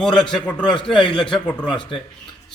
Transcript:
3 ಲಕ್ಷ ಕೊಟ್ಟರು ಅಷ್ಟೇ, 5 ಲಕ್ಷ ಕೊಟ್ಟರು ಅಷ್ಟೇ.